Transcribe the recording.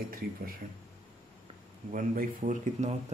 3%, 1/4 कितना होता है?